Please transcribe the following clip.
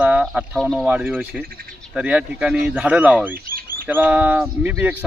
58वा वाढदिवस आहे, तर या ठिकाणी झाडं लावावी. त्याला मी बी एक.